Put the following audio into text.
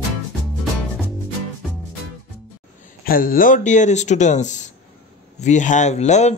Hello dear students, we have learned